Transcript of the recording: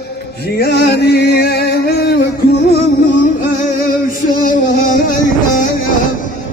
ژیانی ئێمە وەکوو ئەو شەوە.